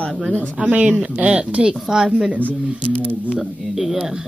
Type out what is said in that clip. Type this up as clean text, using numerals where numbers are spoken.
5 minutes. I mean, take 5 minutes. So, yeah.